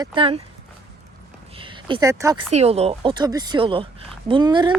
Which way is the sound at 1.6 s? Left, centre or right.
Centre.